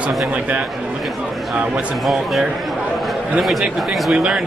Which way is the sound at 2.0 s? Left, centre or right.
Centre.